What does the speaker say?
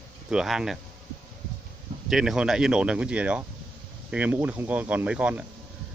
Cửa hang này. Trên này hôm nay yên ổn rồi quý chị đó. Cái mũ này không có còn mấy con nữa.